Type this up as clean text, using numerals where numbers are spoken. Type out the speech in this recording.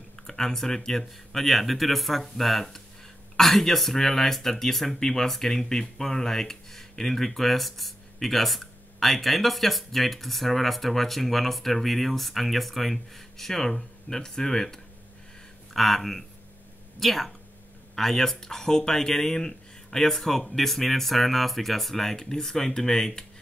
answer it yet. But yeah, due to the fact that I just realized that DSMP was getting people, like, getting requests, because I kind of just joined the server after watching one of their videos and just going, sure, let's do it. And yeah, I just hope I get in. I just hope these minutes are enough, because like this is going to make